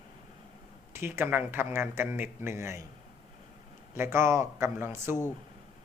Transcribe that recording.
ที่กำลังทำงานกันเหน็ดเหนื่อย และก็กำลังสู้